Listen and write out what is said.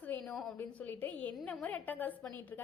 வேணும் அப்படின்னு சொல்லிட்டு என்ன மாதிரி அட்டகாசம் பண்ணிட்டு இருக்கா.